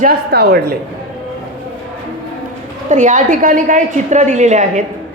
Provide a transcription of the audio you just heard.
जास्त आवडले. तर या ठिकाणी काही चित्र दिलेले आहेत.